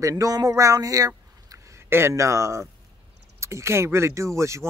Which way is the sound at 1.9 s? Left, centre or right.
Right.